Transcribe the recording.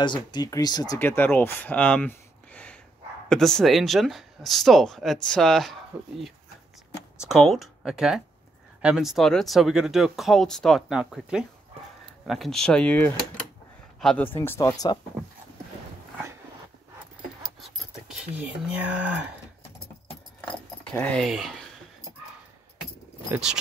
Of degreaser to get that off. But this is the engine. Still, it's cold. Okay, haven't started it, so we're going to do a cold start now quickly, and I can show you how the thing starts up. Just put the key in here. Okay, let's